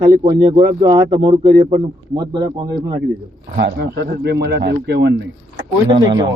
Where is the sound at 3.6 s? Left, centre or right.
Right.